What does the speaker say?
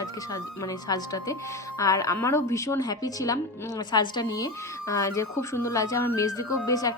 আজকে সাজটাতে। আর আমারও ভীষণ হ্যাপি ছিলাম সাজটা নিয়ে, যে খুব সুন্দর লাগছে। আমার মেজদিকেও বেশ।